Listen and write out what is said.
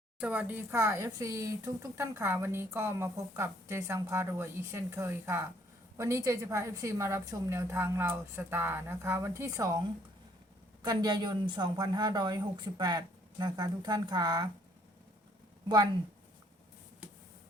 สวัสดีค่ะ FC ทุกทุกท่านค่ะวันนี้ก็มาพบกับเจซังพารวยอีกเช่นเคยค่ะ วันนี้เจจะพา FC มารับชมแนวทางลาวสตาร์นะคะ วันที่ 2 กันยายน 2568 นะคะ ทุกท่านค่ะ วัน